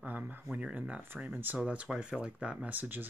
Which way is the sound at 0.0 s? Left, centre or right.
Right.